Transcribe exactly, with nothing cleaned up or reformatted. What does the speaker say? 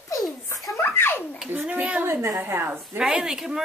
Please, come on. There's Come on around. people in that house. There's Riley, come.